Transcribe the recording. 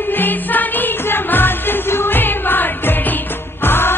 સંદેશાની જમાત જુએ વાટડી.